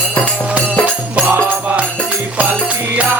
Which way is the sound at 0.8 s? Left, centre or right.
Right.